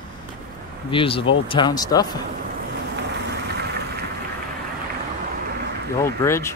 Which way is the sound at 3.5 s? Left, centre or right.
Right.